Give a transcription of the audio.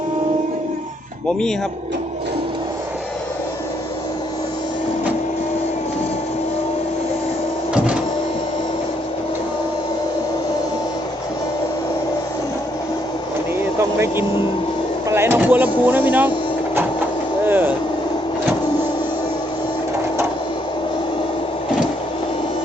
บ่มีครับ วันนี้ต้องได้กิน ปลาไหลหนองบัวลำพูนะพี่น้อง เออ